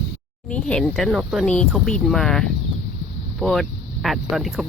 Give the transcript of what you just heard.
นี่เห็นเจ้านกตัวนี้เขาบินมา โปรดอัดตอนที่เขา